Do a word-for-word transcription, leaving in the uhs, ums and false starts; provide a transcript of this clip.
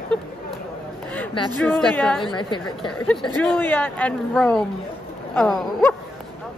Max Juliet, is definitely my favorite character. Juliet and Rome. Oh.